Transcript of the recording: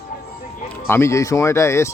আমি যেই সময়টা।